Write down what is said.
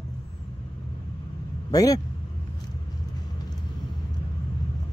Bring it here.